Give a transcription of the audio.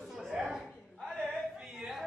Allez, fire.